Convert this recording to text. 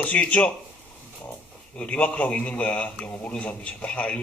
쓰여있죠? 이거 remark라고 있는 거야. 영어 모르는 사람들 잠깐 하나 알려.